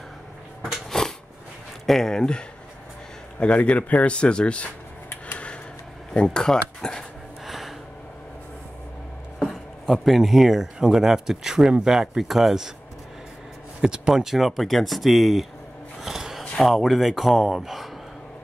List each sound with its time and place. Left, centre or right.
0.8 s a sound: centre
1.9 s speech: centre
6.1 s speech: centre
7.4 s gasp: centre
9.4 s speech: centre
13.7 s speech: centre
16.0 s a sound: centre
16.6 s speech: centre